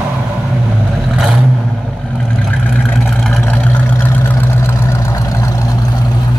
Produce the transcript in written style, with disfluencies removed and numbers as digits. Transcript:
(no speech)